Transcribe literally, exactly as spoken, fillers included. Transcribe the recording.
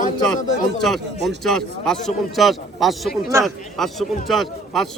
পঞ্চাশ পঞ্চাশ পঞ্চাশ পাঁচশো পঞ্চাশ পাঁচশো পঞ্চাশ পাঁচশো পঞ্চাশ পাঁচশো।